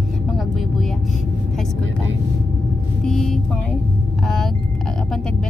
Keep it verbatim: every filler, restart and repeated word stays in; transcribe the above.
Mga buya. High school ka. Di pangay. Ag apantag.